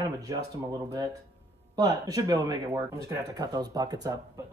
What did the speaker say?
Kind of adjust them a little bit, but I should be able to make it work. I'm just gonna have to cut those buckets up. But